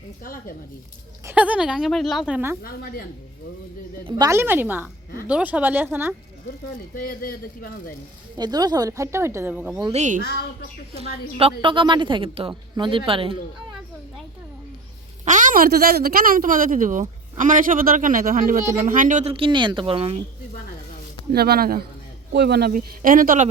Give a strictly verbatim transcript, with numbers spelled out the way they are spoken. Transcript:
খেতে না, গাঙ্গের মাটি লাল থাকে না, বালি মারি মা, দোরসা বালি আছে না, এই দোরসা বালি ফাইটটা ফাইটটা দেবো গা বলদি, টকটকা মাটি থাকে তো নদীর পারে। আমার তো যাইতে কেন, আমি তোমার যাইতে দেবো? আমার এসবের দরকার নাই তো। হান্ডি বোতল আমি হান্ডি বোতল কিনে আনতে পারবো আমি। যা বানাগা, কই বানাবি? এখানে তলাবি।